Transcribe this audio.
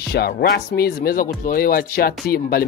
Rasmi zimeweza kutolewa chati mbalimbali.